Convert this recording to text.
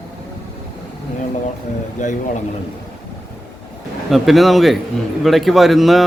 അങ്ങനെയുള്ള ജൈവ വളങ്ങളുണ്ട്. പിന്നെ നമുക്ക് ഇവിടേക്ക് വരുന്ന